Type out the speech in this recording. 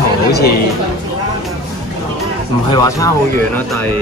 好似唔係話差好遠啦，但係。